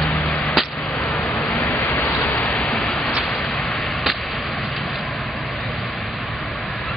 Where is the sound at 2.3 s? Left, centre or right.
Left.